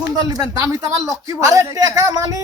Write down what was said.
সুন্দর লিবেন, দামি তো আমার লক্ষ্মী। আরে টাকা মানি।